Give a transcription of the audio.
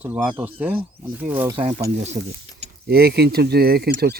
Water వస్తే మనకి వ్యవసాయం పనిచేస్తుంది. ఏ కించు.